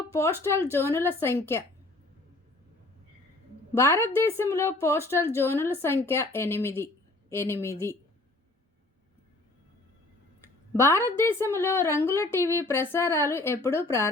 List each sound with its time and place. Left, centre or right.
0.1 s a woman's voice: centre
3.8 s a woman's voice: centre
10.4 s a woman's voice: centre